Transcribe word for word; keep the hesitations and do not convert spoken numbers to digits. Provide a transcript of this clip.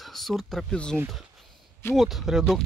Сорт Трапезунд. Ну от рядок.